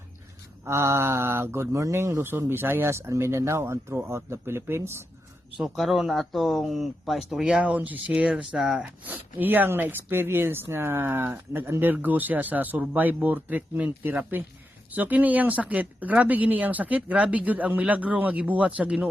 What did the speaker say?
Good morning, Luzon, Visayas and Mindanao and throughout the Philippines. So karon atong paistoryahon si Sir sa iyang na-experience nga nag-undergo siya sa survivor treatment therapy. So kini iyang sakit, grabe gini iyang sakit, grabe gyud ang milagro nga gibuhat sa Ginoo.